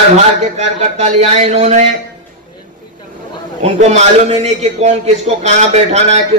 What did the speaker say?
बाहर के कार्यकर्ता लिया है इन्होंने, उनको मालूम ही नहीं कि कौन किसको कहाँ बैठाना है।